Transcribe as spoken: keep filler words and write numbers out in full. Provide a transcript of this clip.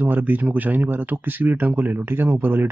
तुम्हारे बीच में कुछ आ ही नहीं पा रहा, तो किसी भी टर्म को ले लो, ठीक है। मैं ऊपर वाली।